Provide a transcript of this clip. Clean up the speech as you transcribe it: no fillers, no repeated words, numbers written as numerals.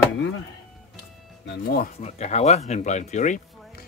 And then more Kahawa in Blind Fury.